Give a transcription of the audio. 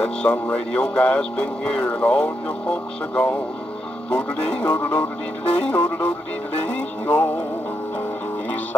Some radio guy's been here and all your folks are gone. He's